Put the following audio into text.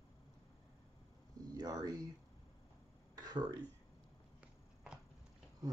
Jari Kurri.